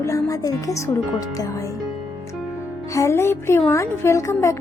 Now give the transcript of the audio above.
আমাদেরকে শুরু করতে হয়। Hello everyone, welcome back.